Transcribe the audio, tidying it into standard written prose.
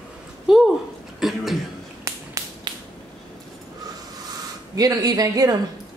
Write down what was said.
Woo. Get him, Evan, get him.